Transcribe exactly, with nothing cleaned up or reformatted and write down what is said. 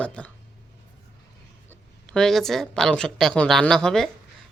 পাতা। হয়ে গেছে পালং শাকটা, এখন রান্না হবে।